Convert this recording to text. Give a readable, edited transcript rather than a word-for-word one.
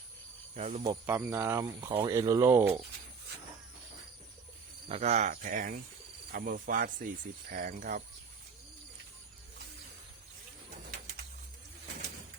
แล้วระบบปั๊มน้ำของเอโรโล แล้วก็แผงอเมอร์ฟาส40 แผงครับ